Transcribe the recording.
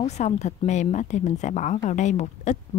Nấu xong thịt mềm thì mình sẽ bỏ vào đây một ít.